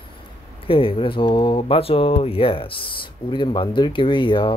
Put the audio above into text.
오케이, 그래서 맞아, yes. 우리는 만들 계획이야.